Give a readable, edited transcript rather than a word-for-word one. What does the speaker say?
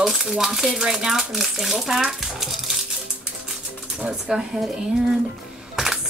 Most wanted right now from the single pack. So let's go ahead and